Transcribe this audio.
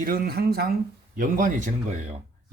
1은 항상 연관이 지는 거예요.